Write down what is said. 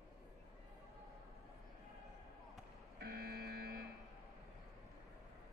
(no speech)